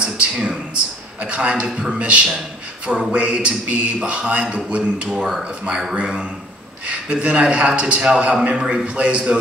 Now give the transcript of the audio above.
Of tunes, a kind of permission for a way to be behind the wooden door of my room. But then I'd have to tell how memory plays those.